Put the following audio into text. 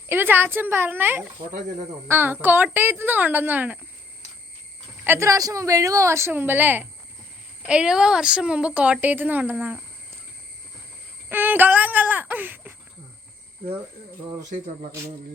ഇത് ചാച്ചൻ പറഞ്ഞ കോട്ടയം ജില്ലയിൽ. ആ, കോട്ടയത്ത് നിന്ന് കൊണ്ടുവന്നതാണ്. എത്ര വർഷം മുമ്പ്? 70 വർഷം മുമ്പ് അല്ലേ? 70 വർഷം മുമ്പ് കോട്ടയത്ത് നിന്ന് കൊണ്ടുവന്നതാണ്. കൊള്ളാം കൊള്ളാം. ഇത് റോളർ ഷീറ്റ് ഉണ്ടാക്കുന്നത്.